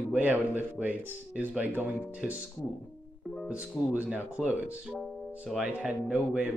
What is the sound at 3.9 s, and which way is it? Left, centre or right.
Speech, right.